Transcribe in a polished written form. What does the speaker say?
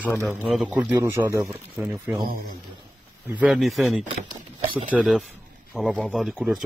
À lèvres، هذا كل des rouges à lèvres ثاني، فيهم ال vernis ثاني 6000 على بعضها، les couleurs.